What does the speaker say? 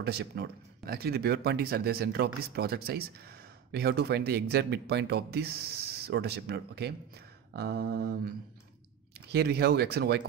Rotoshape node. Actually, the pivot point is at the center of this project size. We have to find the exact midpoint of this Rotoshape node. Okay. Here we have X and Y